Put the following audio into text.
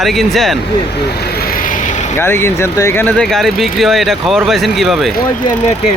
গাড়ি কিনছেন? গাড়ি কিনছেন, তো এখানে যে গাড়ি বিক্রি হয় এটা খবর পাইছেন কিভাবে? ওই যে নেটে।